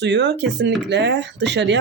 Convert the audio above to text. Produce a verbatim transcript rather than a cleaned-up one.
Suyu kesinlikle dışarıya.